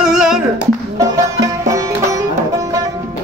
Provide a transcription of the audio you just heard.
Eller.